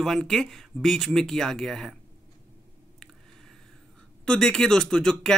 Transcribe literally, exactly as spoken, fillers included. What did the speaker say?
के बीच में किया गया है। तो देखिए दोस्तों, जो।